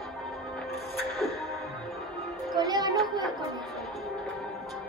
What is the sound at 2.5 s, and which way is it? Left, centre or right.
Music, centre.